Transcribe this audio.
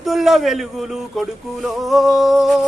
తుల్ల వెలుగులు కొడుకులో.